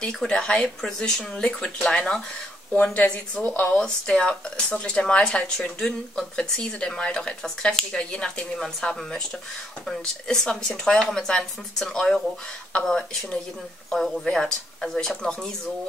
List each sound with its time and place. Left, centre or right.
0.3 s speech: centre
2.7 s a woman's voice: left
13.8 s speech: centre